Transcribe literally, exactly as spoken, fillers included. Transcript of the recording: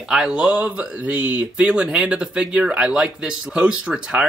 I love the feel and hand of the figure. I like this post-retirement